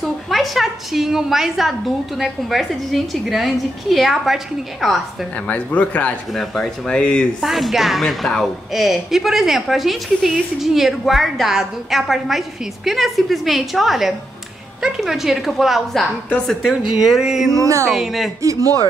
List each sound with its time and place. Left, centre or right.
0.0 s a woman's voice: centre
5.5 s speech: centre
6.3 s speech: centre
7.4 s a woman's voice: centre
17.5 s speech: right
17.9 s a woman's voice: centre
18.4 s speech: right